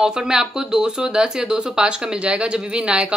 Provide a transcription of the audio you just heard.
Offer में आपको 210 या 205 का मिल जाएगा जब भी नायका।